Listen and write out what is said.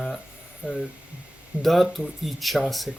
дату і час, як.